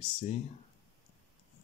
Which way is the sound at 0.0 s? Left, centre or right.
Left.